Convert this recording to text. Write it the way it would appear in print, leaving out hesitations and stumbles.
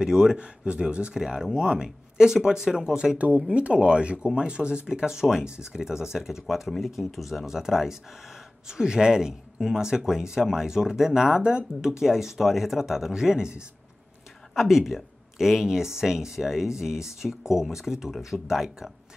Superior e os deuses criaram o homem. Este pode ser um conceito mitológico, mas suas explicações, escritas há cerca de 4.500 anos atrás, sugerem uma sequência mais ordenada do que a história retratada no Gênesis. A Bíblia, em essência, existe como escritura judaica.